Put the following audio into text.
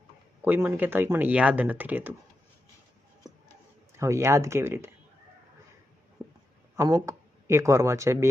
કોઈ મને કહેતા હોય કે મને યાદ નથી રહેતું. હવે યાદ કેવી રીતે? અમુક એકવાર વાંચે, બે.